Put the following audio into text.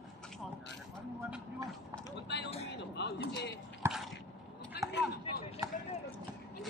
Huwag tayo humingi ng foul kasi huwag tayo humingi ng foul. Hindi.